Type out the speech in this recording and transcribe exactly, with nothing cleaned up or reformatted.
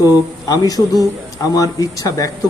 তো আমি শুধু আমার ইচ্ছা ব্যক্ত।